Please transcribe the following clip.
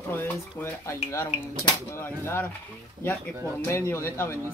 Es poder ayudar, mucha, poder ayudar, ya que por medio de esta bendición.